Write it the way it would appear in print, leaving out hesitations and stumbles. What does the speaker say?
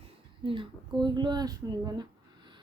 না, ওইগুলো আর শুনবে না।